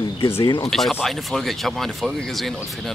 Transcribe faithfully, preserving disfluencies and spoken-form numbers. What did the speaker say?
gesehen. Und Ich habe eine Folge, ich habe eine Folge gesehen und finde